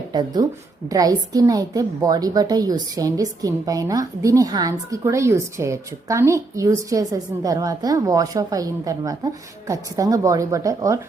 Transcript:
పెట్టద్దు. Dry skin అయితే body butter use చేయండి స్కిన్ పైన. దీన్ని హ్యాండ్స్కి కూడా యూస్ చేయొచ్చు, కానీ యూస్ చేసేసిన తర్వాత, వాష్ ఆఫ్ అయిన తర్వాత ఖచ్చితంగా body butter are.